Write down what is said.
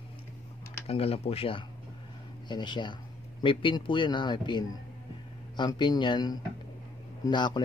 Tanggal na po siya. Ayan na siya. May pin po yan ha, may pin. Ang pin yan, na